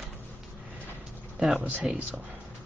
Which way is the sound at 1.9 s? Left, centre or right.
Centre.